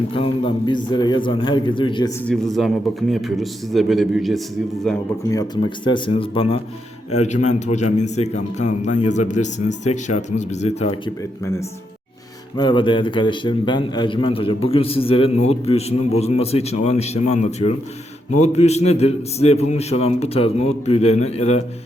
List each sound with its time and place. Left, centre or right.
0.1 s a man's voice: left
2.2 s a man's voice: centre
5.3 s a man's voice: centre
12.5 s a man's voice: centre